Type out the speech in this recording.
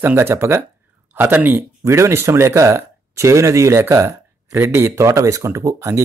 చెప్పగా అతన్ని విడవనిష్టం లేక చేయునదియు లేక రెడ్డి తోట వేసుకుంటూ.